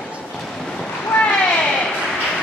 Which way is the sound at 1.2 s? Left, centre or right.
Centre.